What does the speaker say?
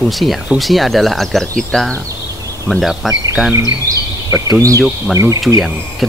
Fungsinya? Fungsinya adalah agar kita mendapatkan petunjuk menuju yang